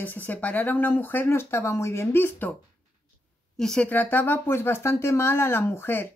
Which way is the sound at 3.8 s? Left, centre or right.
Left.